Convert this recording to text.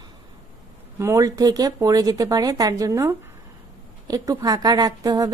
Mould থেকে পড়ে যেতে পারে, তার জন্য একটু ফাঁকা রাখতে হবে।